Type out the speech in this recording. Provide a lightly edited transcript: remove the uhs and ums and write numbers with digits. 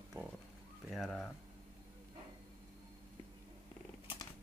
পর পেয়ারা।